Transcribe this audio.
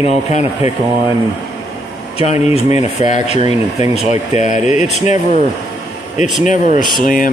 Kind of pick on Chinese manufacturing and things like that. It's never a slam.